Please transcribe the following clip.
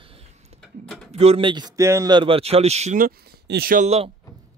Görmek isteyenler var çalışını. İnşallah.